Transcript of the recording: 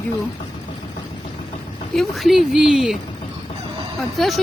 І в хліві. А це що.